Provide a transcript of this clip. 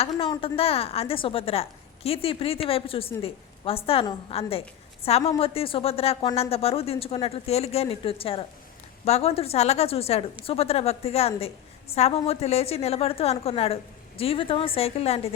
రాకుండా ఉంటుందా అంది సుభద్ర. కీర్తి ప్రీతి వైపు చూసింది. వస్తాను అందే. సాంబమూర్తి సుభద్ర కొండంత బరువు దించుకున్నట్లు తేలిగ్గా నిట్టూర్చారు. భగవంతుడు చల్లగా చూశాడు సుభద్ర భక్తిగా అంది. సాంబమూర్తి లేచి నిలబడుతూ అనుకున్నాడు, జీవితం సైకిల్ లాంటిది.